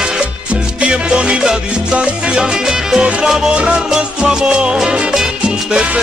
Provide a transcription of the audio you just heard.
El tiempo ni la distancia podrá borrar nuestro amor. Usted.